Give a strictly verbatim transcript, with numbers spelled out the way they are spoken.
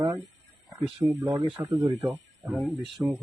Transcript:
ঋষ্যমুখ ব্লকের সাথে জড়িত এবং ঋষ্যমুখ।